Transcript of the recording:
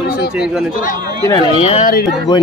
Position change गर्नेछु, किनभने यहाँनिर।